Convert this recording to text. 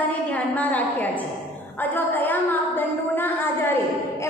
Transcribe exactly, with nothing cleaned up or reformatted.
ધ્યાનમાં રાખ્યા છે અથવા કયા માપદંડોના આધારે.